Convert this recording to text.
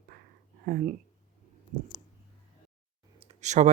সবাই।